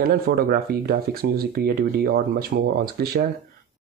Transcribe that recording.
Can learn photography, graphics, music, creativity, or much more on Skillshare.